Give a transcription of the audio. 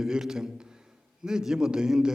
Вірте, не йдімо деінде.